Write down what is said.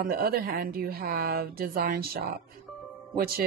On the other hand, you have Design Shop, which